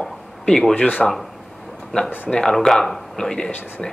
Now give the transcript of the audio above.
P53 なんですね。がんの遺伝子ですね。